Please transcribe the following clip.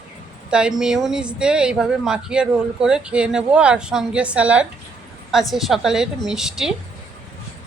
তাই মেয়োনিজ দিয়ে এইভাবে মাখিয়ে রোল করে খেয়ে নেব। আর সঙ্গে স্যালাড আছে, সকালের মিষ্টি।